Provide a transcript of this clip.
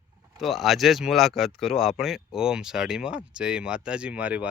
તો આજે જ મુલાકાત કરો આપણી ઓમ સાડીમાં. જય માતાજી મારી.